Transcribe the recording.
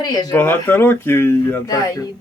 Багато років її, я так. Да, їй.